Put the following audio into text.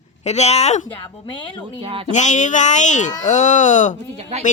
เฮ็ดแล้ว อย่าบ่แม่นลูกนี่ ใหญ่ไวๆ เออ มันสิอยากได้